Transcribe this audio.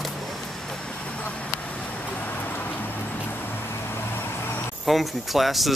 Home from classes.